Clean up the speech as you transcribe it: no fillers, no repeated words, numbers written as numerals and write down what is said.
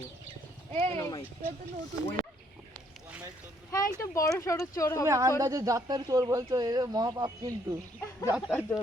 এই তো নতুন। হ্যাঁ, একটা বড় সড়ো চোর তুমি হবে। আন্দাজে যাত্রার চোর বলছো, এ মহাপাপ কিন্তু। যাত্রার চোর।